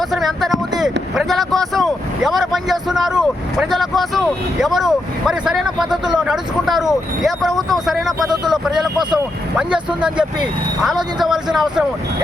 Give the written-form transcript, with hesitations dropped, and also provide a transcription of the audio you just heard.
అవసరం ఎంతైనా ఉంది. ప్రజల కోసం ఎవరు పనిచేస్తున్నారు, ప్రజల కోసం ఎవరు మరి సరైన పద్ధతుల్లో నడుచుకుంటారు, ఏ ప్రభుత్వం సరైన పద్ధతుల్లో ప్రజల కోసం పనిచేస్తుందని చెప్పి ఆలోచించవలసిన అవసరం.